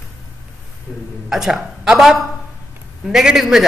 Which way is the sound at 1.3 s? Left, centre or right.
Centre.